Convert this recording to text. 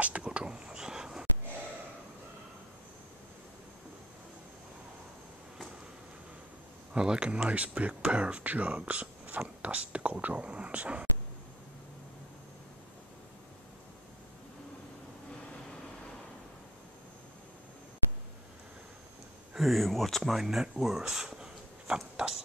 Fantastico Jones. I like a nice big pair of jugs. Fantastico Jones. Hey, what's my net worth? Fantastico.